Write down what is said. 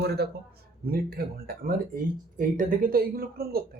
করে দেখো, মিনিট থেকে ঘন্টা, আমাদের এইটা থেকে তো এইগুলো পূরণ করতে হবে।